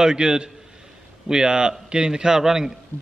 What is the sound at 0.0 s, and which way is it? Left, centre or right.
A man's voice, right.